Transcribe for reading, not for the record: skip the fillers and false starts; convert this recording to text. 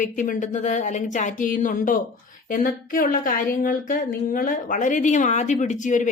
വ്യക്തി മിണ്ടുന്നത് അല്ലെങ്കിൽ ചാറ്റ് ചെയ്യുന്നുണ്ടോ എന്നൊക്കെയുള്ള കാര്യങ്ങൾക്ക് നിങ്ങൾ വളരെയധികം ആദി പിടിച്ച് ഈ ഒരു